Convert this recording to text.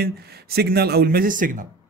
signal أو ال message signal.